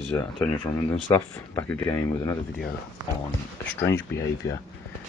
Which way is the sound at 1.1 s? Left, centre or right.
Centre.